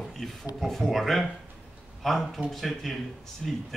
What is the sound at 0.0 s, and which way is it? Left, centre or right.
Speech, centre.